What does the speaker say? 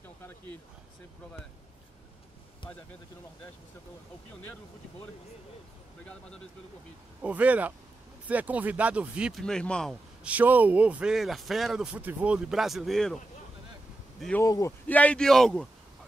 Que é um cara que sempre faz evento aqui no Nordeste, você é o pioneiro no futebol. Obrigado mais uma vez pelo convite. Ovelha, você é convidado VIP, meu irmão. Show, Ovelha, fera do futebol brasileiro. Diogo. E aí, Diogo?